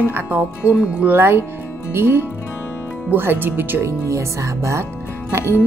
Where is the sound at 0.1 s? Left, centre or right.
Right.